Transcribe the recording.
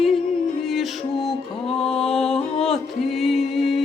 Шукати.